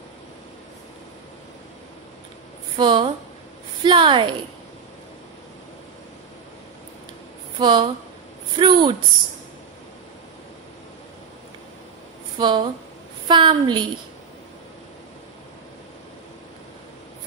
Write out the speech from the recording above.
F, fly. F, fruits. F, family.